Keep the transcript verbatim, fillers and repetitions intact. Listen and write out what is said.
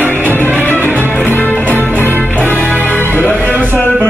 Todavía no salva.